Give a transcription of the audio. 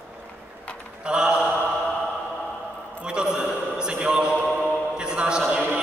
ただ、もう一つ移籍を決断した理由に。